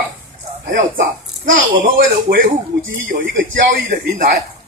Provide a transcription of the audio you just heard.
还要涨。那我们为了维护古迹，有一个交易的平台。